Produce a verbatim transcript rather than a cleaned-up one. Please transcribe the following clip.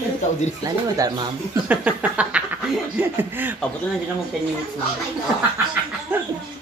Tao din. Nani mo ta, ma'am? Pabuto na dyan mo ten minutes, ma'am.